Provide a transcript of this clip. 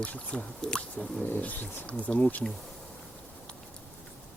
Пишеться, пишеться, пишеться. Не замучений.